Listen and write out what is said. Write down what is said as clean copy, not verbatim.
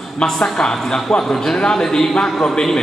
Ma staccati dal quadro generale dei macro avvenimenti.